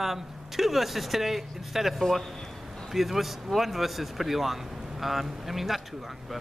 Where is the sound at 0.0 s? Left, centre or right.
Centre.